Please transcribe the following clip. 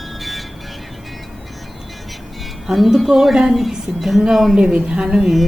అందుకోవడానికి సిద్ధంగా ఉండే విధానం.